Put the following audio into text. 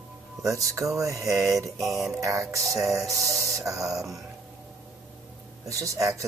Let's go ahead and access, let's just access.